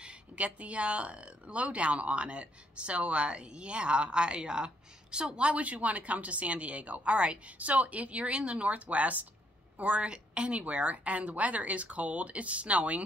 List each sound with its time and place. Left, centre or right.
0.4 s a woman's voice: right